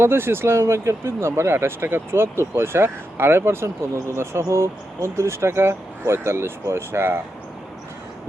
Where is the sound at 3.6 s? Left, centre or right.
Right.